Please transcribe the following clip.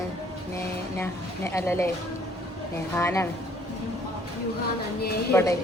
അല്ലല്ലേ, നെഹാനാണ് ഇവിടെ.